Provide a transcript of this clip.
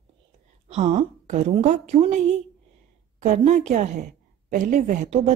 हाँ, करूंगा, क्यों नहीं। करना क्या है पहले वह तो।